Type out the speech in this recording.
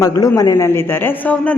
ಮಗಳು ಮನೆಯಲ್ಲಿದ್ದಾರೆ. ಸೊ ಅವ್ರನ್ನ.